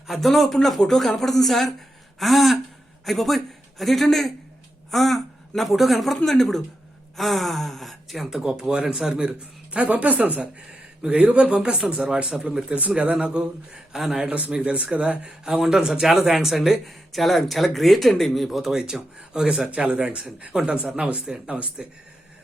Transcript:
అద్దంలో ఇప్పుడు నా ఫోటో కనపడుతుంది సార్. అయ్య బాబోయ్, అదేంటండి? నా ఫోటో కనపడుతుందండి ఇప్పుడు. ఎంత గొప్పవారండి సార్ మీరు. సార్ పంపేస్తాను సార్, మీకు 1000 రూపాయలు పంపేస్తాను సార్ వాట్సాప్లో. మీరు తెలుసు కదా నాకు, నా అడ్రస్ మీకు తెలుసు కదా. ఉంటాను సార్, చాలా thanks అండి, చాలా చాలా గ్రేట్ అండి మీ భూత వైద్యం. ఓకే సార్, చాలా thanks అండి, ఉంటాను సార్, నమస్తే అండి, నమస్తే.